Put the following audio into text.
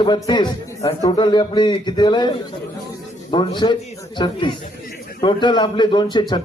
32 आणि टोटल आपली किती आले? 236. टोटल आपले 236.